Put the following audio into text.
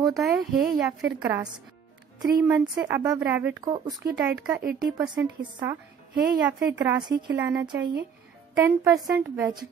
होता है हे या फिर ग्रास। 3 मंथ से अबव रैबिट को उसकी डाइट का 80% हिस्सा हे या फिर ग्रास ही खिलाना चाहिए। 10% वेज।